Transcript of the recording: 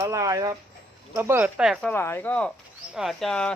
ละลายครับ ระเบิดแตกสลายก็อาจจะ